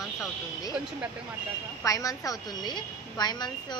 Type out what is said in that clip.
Months అవుతుంది. కొంచెం పెద్దగా మాట్లాడరా. 5 మంత్స్ అవుతుంది. 5 మంత్స్.